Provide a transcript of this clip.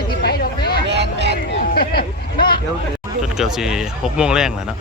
จนเกือบสิ6 โมงแลงแล้วเนาะ